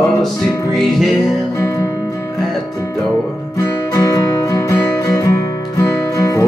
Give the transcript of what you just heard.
Was to greet him at the door.